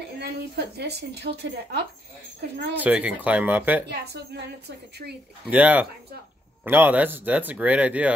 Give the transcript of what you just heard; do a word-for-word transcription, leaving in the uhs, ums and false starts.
And then we put this and tilted it up, because normally So you can like climb up it? Yeah, so then it's like a tree that Yeah. climbs up. No, that's that's a great idea.